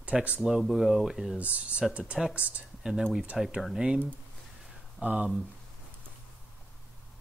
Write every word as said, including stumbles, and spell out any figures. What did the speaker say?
Text logo is set to text, and then we've typed our name. Um,